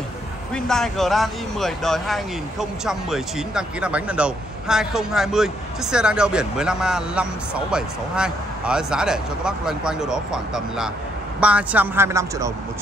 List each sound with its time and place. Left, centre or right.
0.7 s speech: centre